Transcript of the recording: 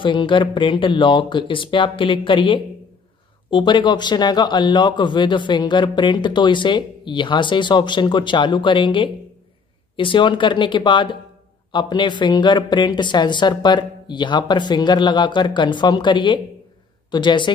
Fingerprint lock, इस पे आप क्लिक करिए। ऊपर एक ऑप्शन आएगा unlock with fingerprint, तो इसे यहाँ से इस ऑप्शन को चालू करेंगे। इसे ऑन करने के बाद अपने फिंगरप्रिंट सेंसर पर यहाँ पर फिंगर लगाकर कंफर्म करिए। तो जैसे